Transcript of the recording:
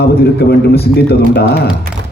இருக்க வேண்டும் சிந்தித்ததுண்டா?